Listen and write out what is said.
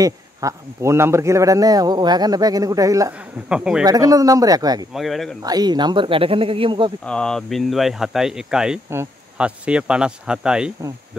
Phone number කියලා වැඩක් නෑ. හොයාගන්න බෑ කෙනෙකුට ඇවිල්ලා. වැඩ කරනවද නම්බරයක් ඔයාගේ? මගේ වැඩ කරනවා. අයි නම්බර් වැඩ කරන එක කියමුකෝ අපි. 071 757යි.